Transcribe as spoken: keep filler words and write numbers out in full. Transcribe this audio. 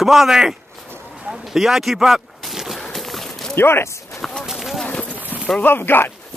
Come on, Larry. You gotta keep up. Jonas! For the love of God.